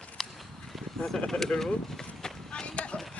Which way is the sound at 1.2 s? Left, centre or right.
Centre.